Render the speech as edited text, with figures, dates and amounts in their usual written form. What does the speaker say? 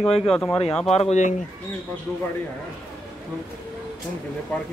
वाइक तुम्हारे यहाँ पार्क हो जाएंगी। मेरे पास दो गाड़ियाँ हैं, तो उनके लिए पार्किंग।